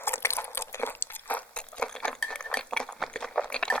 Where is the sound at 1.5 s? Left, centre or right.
Centre.